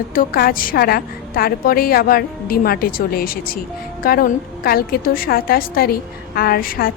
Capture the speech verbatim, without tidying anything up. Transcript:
তো কাজ সারা, তারপরেই আবার ডিমার্টে চলে এসেছি, কারণ কালকে তো সাতাশ তারিখ আর সাত।